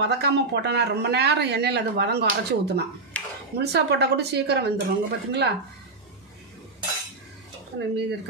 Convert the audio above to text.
வதக்காமல் போட்டோன்னா ரொம்ப நேரம் எண்ணெயில் அது வதங்கும். அரைச்சி ஊற்றினா முழுசாக போட்டால் கூட சீக்கிரம் வந்துடும். இங்கே பார்த்தீங்களா, மீதி இருக்க.